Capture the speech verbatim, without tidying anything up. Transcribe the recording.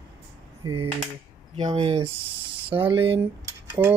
Eh, llaves Allen.